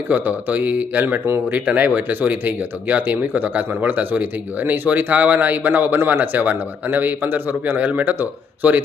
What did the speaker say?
મૂક્યો હતો તો એ હેલ્મેટ હું રિટર્ન આવ્યો એટલે ચોરી થઈ ગયો હતો. ગયા તો એ મૂક્યો હતો કાચમાં, વળતા ચોરી થઈ ગયો. અને એ ચોરી થવાના એ બનાવો બનવાના છે અવારનવાર. અને હવે એ 1500 રૂપિયાનો હેલ્મેટ હતો, ચોરી.